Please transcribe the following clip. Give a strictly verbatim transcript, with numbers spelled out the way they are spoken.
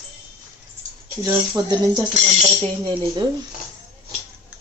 ఈరోజు పొద్దున్న నుంచి అసలు వంట అయితే ఏం చేయలేదు.